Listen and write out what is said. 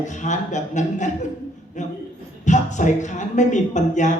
ค้านแบบนั้นนะ พรรคฝ่ายค้านไม่มีปัญญา